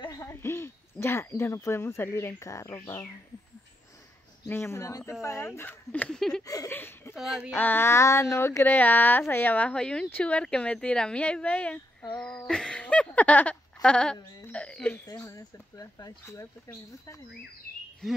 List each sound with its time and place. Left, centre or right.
0.3 s speech: left
4.5 s speech: left
5.9 s speech: centre
6.1 s speech: centre
6.4 s speech: left
6.7 s a sound: left
7.2 s speech: centre
7.5 s speech: left
15.0 s speech: left
16.3 s speech: left
18.0 s speech: centre